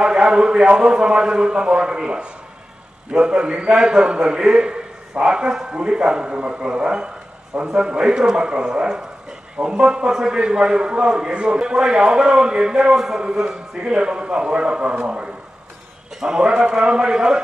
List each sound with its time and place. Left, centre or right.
0.0 s a man's voice: right